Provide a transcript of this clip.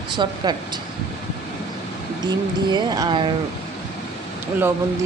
Shortcut ডিম দিয়ে আর লবণ দিয়ে।